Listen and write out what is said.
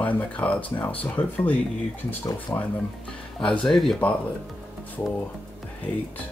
Find the cards now, so hopefully you can still find them. Xavier Bartlett for the Heat.